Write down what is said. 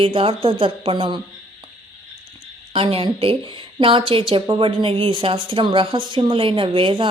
వేదార్థ దర్పణం అని అంటే నాచే చెప్పబడిన ఈ శాస్త్రం రహస్యములైన వేద